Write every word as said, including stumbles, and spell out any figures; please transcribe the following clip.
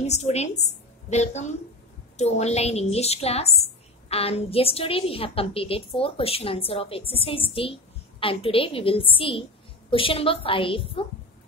Students, welcome to online English class. And yesterday we have completed four question answer of exercise D, and today we will see question number five.